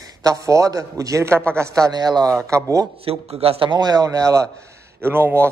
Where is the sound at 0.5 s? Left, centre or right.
Right.